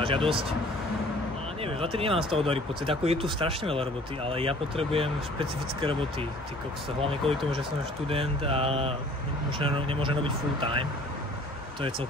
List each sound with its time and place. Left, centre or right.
0.0 s speech: centre
1.6 s speech: centre
7.0 s mantra: centre
9.6 s speech: centre